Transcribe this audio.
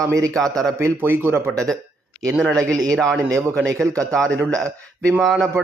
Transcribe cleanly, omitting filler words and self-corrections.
America தரப்பில் பொய் கூறப்பட்டது. இந்த நிலையில் ஈரானின் ஏவுகணைகள் கத்தாரில் உள்ள விமானப்படை.